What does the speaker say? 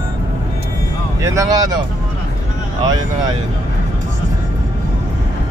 Yan na nga, no? Oh, yun na nga yun.